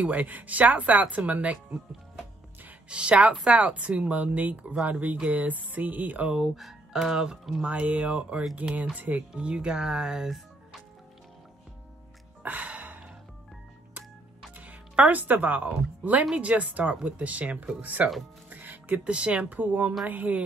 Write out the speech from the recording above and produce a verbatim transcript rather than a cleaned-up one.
Anyway, shouts out to my neck. Shouts out to Monique Rodriguez, C E O of Mielle Organics. You guys, first of all, let me just start with the shampoo. So, get the shampoo on my hair.